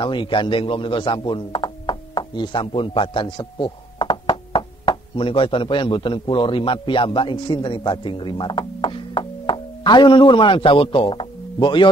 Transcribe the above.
Nawi gandeng kula menika sampun badan sepuh. Menika istanipun yen mboten kula rimat piyambak ing sinten badhe ngrimat. Ayo nuwun marang Jawata. Mbok yo.